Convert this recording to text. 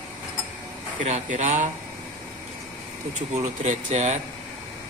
Kira-kira 70 derajat.